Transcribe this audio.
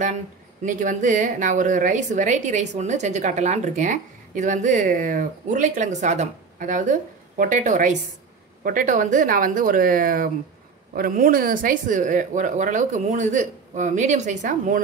இன்றைக்கி வந்து நான் ஒரு rice, variety rice ஒன்று செஞ்சு காட்டலான்னு இருக்கேன். இது வந்து உருளைக்கிழங்கு சாதம், அதாவது potato rice. Potato வந்து நான் வந்து ஒரு 3 சைஸு, ஓரளவுக்கு 3 இது மீடியம் சைஸாக 3.